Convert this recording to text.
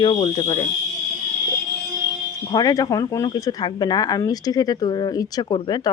বলতে পারেন। ঘরে যখন কোনো কিছু থাকবে না আর মিষ্টি খেতে তো ইচ্ছে করবে।